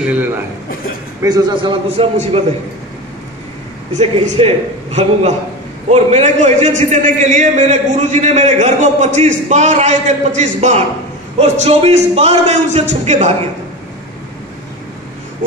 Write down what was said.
ले लेना है। मैं सोचा साला दूसरा मुसीबत है, इसे कैसे भागूंगा। और मेरे को एजेंसी देने के लिए मेरे गुरुजी ने मेरे घर को 25 बार आए थे, 25 बार, और 24 बार मैं उनसे छुप के भाग गया था।